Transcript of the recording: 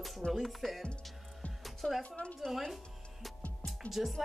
It's really thin. So that's what I'm doing. Just like